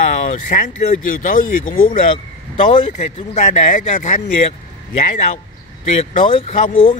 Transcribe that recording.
Sáng trưa chiều tối gì cũng uống được. Tối thì chúng ta để cho thanh nhiệt, giải độc, tuyệt đối không uống.